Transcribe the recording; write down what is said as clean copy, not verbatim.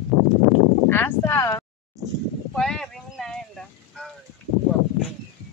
Ah, sawa. Kwa heri, mimi naenda. Haya, Mungu akulinde.